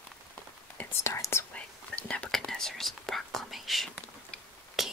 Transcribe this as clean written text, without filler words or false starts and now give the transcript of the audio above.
It starts with Nebuchadnezzar's proclamation.